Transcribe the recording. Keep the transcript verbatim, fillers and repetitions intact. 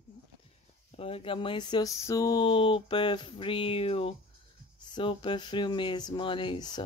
Amanheceu super frio. Super frio mesmo, olha isso.